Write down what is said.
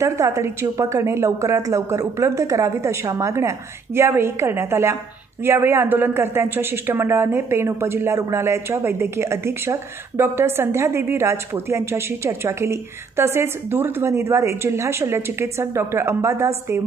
तर तातडीची उपकरणे लवकरात लवकर उपलब्ध करावीत अशा मागण्या यावेळी करण्यात आल्या. यावेळी आंदोलनकर्त्यांच्या शिष्टमंडळाने पेण उपजिल्हा रुग्णालयाच्या वैद्यकीय अधीक्षक डॉक्टर संध्यादेवी राजपूत यांच्याशी चर्चा केली. तसेच दूरध्वनीद्वारे जिल्हा शल्यचिकित्सक डॉक्टर अंबादास देव.